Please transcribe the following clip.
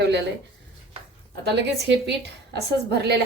ठेवलेलं आहे. आता लगेच हे पीठ असंच भरलेल्या.